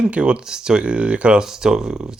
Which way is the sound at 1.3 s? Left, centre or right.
Centre.